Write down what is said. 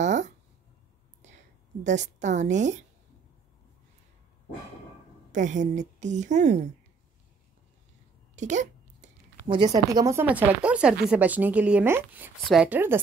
दस्ताने पहनती हूँ। ठीक है, मुझे सर्दी का मौसम अच्छा लगता है और सर्दी से बचने के लिए मैं स्वेटर,